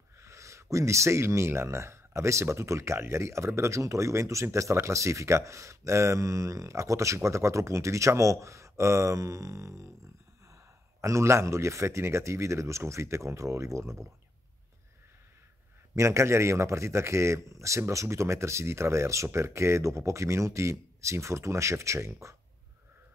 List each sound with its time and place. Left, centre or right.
0.2 s speech: right
15.9 s speech: right